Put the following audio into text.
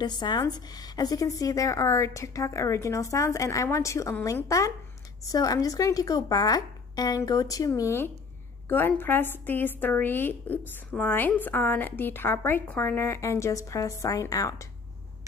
To sounds. As you can see, there are TikTok original sounds, and I want to unlink that. So I'm just going to go back and go to me, go and press these three lines on the top right corner and just press sign out.